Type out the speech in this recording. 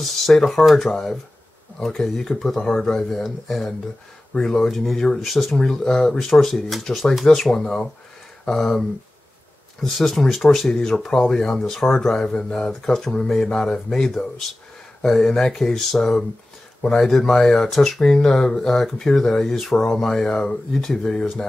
SATA hard drive, okay, you could put the hard drive in and reload. You need your system restore CDs, just like this one though. The system restore CDs are probably on this hard drive, and the customer may not have made those. In that case, when I did my touchscreen computer that I use for all my YouTube videos now,